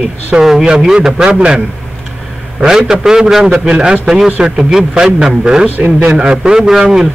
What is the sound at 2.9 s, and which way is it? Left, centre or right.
Speech, centre.